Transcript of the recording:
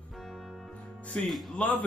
See, love